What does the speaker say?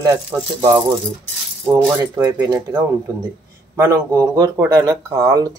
లేకపోతే బాగోదు, గోంగూర ఎక్కువైపోయినట్టుగా ఉంటుంది. మనం గోంగూర కూడా కాళ్ళు.